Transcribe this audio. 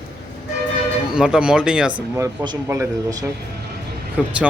নটা মল্টিং আছে, পশম পাল্টাইতেছে দর্শক, খুব।